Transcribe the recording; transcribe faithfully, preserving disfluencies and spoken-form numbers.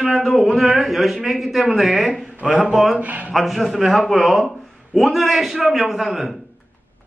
도 오늘 열심히 했기 때문에 어, 한번 봐주셨으면 하고요. 오늘의 실험 영상은.